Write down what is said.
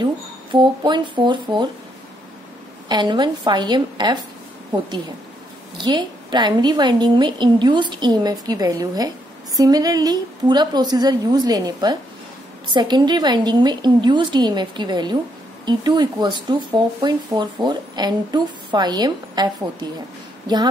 4.44 N1 phi m F होती है। ये प्राइमरी वाइंडिंग में इंड्यूस्ड ईएमएफ की वैल्यू है। सिमिलरली पूरा प्रोसीजर यूज लेने पर सेकेंडरी वाइंडिंग में इंड्यूस्ड ईएमएफ की value E2 equals to 4.44 N2 phi m F होती है। यहाँ।